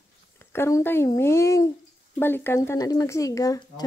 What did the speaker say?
Karong timing. Balikan ta na di magsiga.